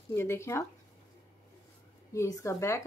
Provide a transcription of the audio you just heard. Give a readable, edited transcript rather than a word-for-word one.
ये देखें आप, ये इसका बैक।